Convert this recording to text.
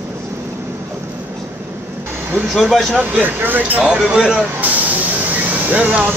Buyurun çorba için abi gel. Abi buyurun. Ver abi.